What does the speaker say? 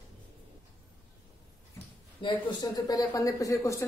Next question से पहले अपन ने पिछले क्वेश्चन।